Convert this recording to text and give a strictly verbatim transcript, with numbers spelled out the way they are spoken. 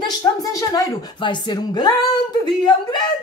Estamos em janeiro. Vai ser um grande dia, um grande